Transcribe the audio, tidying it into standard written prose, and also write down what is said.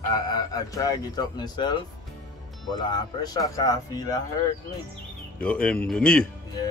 I try to get up myself, but I pressure 'cause I feel it hurt me. Your knee? Yeah.